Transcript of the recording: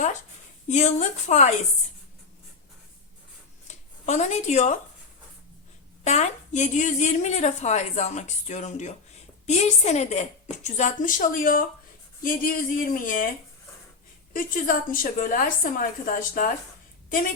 Yıllık faiz. Bana ne diyor? Ben 720 lira faiz almak istiyorum diyor. Bir senede 360 alıyor. 720'ye 360'a bölersem arkadaşlar, demek